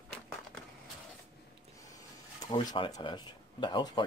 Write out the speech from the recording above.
Always find it first. What the hell's like?